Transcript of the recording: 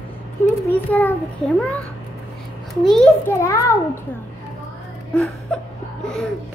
Can you please get out of the camera? Please get out.